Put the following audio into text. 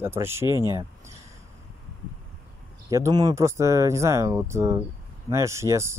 Отвращение. Я думаю, просто, не знаю, вот, знаешь, я